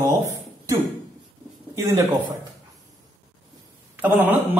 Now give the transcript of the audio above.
Of 2 ഇതിന്റെ cofactor. അപ്പൊ നമ്മൾ